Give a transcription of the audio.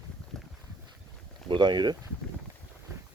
Buradan yürü.